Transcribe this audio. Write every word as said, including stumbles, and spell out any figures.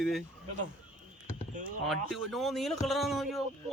അടിപൊളി. നീല കളറാന്ന്. അയ്യോ.